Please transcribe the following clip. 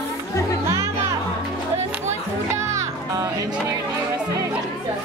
Mama, Engineered in the USA.